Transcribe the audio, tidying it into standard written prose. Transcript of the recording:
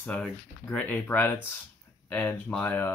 Great Ape Raditz and my